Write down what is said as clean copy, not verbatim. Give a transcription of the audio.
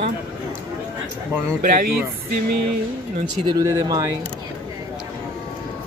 Buono. Bravissimi, non ci deludete mai.